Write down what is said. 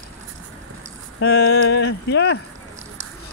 Yeah.